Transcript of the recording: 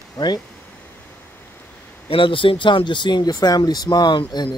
Right? And at the same time, just seeing your family smile and